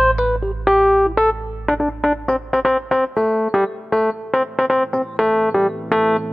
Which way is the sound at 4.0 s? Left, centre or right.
Centre.